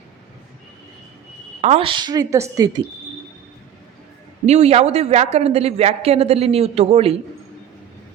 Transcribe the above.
ಆಶ್ರಿತ ಸ್ಥಿತಿ. ನೀವು ಯಾವುದೇ ವ್ಯಾಕರಣದಲ್ಲಿ, ವ್ಯಾಖ್ಯಾನದಲ್ಲಿ ನೀವು ತಗೊಳ್ಳಿ.